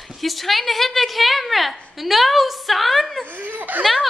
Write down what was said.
He's trying to hit the camera. No, son! No!